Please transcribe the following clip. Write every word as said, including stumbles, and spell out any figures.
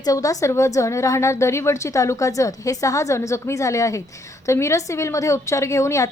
चौदा सर्वजण राहणार दरीबडची, तालुका जत हे सहा जण जखमी झाले आहेत. तर मिरज सिव्हिलमध्ये उपचार घेऊन.